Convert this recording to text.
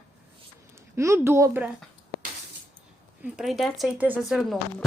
Ну, добре. Прийдеться йти за зерном.